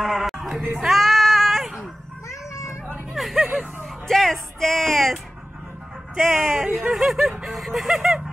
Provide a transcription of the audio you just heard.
Hai. Ces, ces. Ces.